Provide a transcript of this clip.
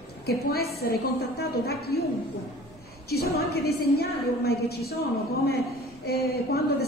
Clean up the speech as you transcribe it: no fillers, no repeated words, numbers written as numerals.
Che può essere contattato da chiunque. Ci sono anche dei segnali ormai che ci sono, come quando ad